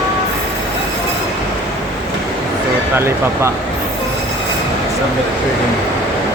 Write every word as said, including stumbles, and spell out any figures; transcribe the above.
So Talipapa Summit Trading.